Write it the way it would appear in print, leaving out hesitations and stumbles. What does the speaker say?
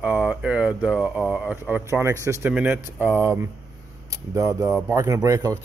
The electronic system in it, the parking brake.